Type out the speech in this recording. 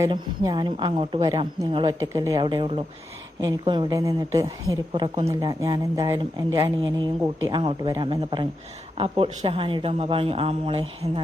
ഞാനും അങ്ങോട്ട് വരാം, നിങ്ങൾ ഒറ്റയ്ക്കല്ലേ അവിടെയുള്ളൂ, എനിക്കും ഇവിടെ നിന്നിട്ട് ഇരിപ്പുറക്കുന്നില്ല, ഞാൻ എന്തായാലും എന്റെ അനിയനെയും കൂട്ടി അങ്ങോട്ട് വരാം എന്ന് പറഞ്ഞു. അപ്പോൾ ഷഹാനിയുടെ ഉമ്മ പറഞ്ഞു, ആ മോളെ,